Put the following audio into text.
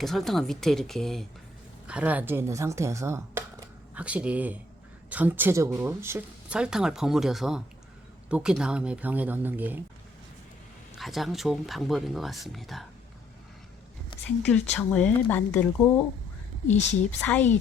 설탕을 밑에 이렇게 가라앉아 있는 상태에서 확실히 전체적으로 설탕을 버무려서 녹인 다음에 병에 넣는 게 가장 좋은 방법인 것 같습니다. 생귤청을 만들고 24일.